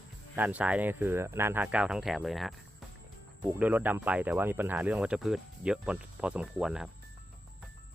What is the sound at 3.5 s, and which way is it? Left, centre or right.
Speech, centre.